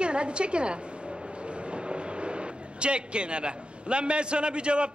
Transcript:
Kenara, hadi çek kenara. Çek kenara. Lan ben sana bir cevap.